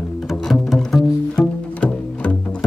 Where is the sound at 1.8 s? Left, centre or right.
Left.